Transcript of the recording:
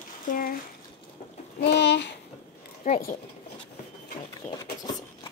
Here. Nah. Right here. Right here. Just.